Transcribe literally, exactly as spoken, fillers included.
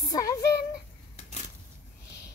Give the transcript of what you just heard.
Seven?